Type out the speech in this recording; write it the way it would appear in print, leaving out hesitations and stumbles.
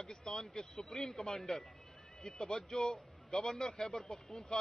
पाकिस्तान के supreme commander की तवज्जो गवर्नर खैबर पख्तूनख्वा।